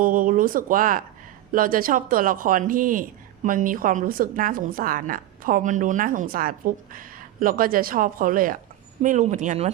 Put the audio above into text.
รู้สึกว่าเราจะชอบตัวละครที่มันมีความรู้สึกน่าสงสารอะพอมันดูน่าสงสารปุ๊บ เราก็จะชอบเขาเลยอะไม่รู้เหมือนกันว่า